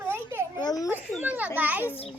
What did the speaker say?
Guys.